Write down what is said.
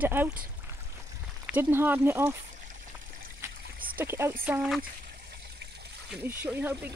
It out, didn't harden it off, stuck it outside. Let me show you how big.